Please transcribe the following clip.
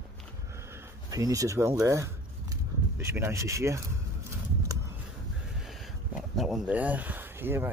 Peonies as well there. This should be nice this year. That one there, here.